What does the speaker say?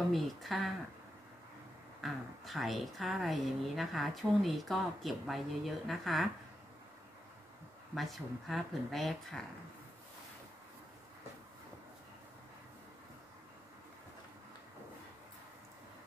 มีค่า ไถค่าอะไรอย่างนี้นะคะช่วงนี้ก็เก็บไว้เยอะๆนะคะ มาชมผ้าผืนแรกค่ะ